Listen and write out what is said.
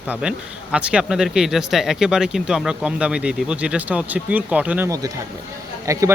পাবেন। আজকে আপনাদেরকে এই ড্রেসটা একেবারে কিন্তু আমরা কম দামে দিয়ে দিব। যে ড্রেসটা হচ্ছে পিওর কটনের মধ্যে থাকবে, একেবারে।